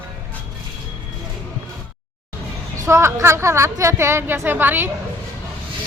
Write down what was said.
কালকা রাত্রেতে গেছে বাড়ি।